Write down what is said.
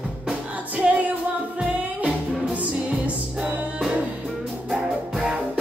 I'll tell you one thing, sister.